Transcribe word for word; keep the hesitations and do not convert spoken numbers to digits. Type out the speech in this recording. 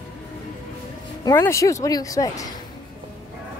We're in the shoes. What do you expect?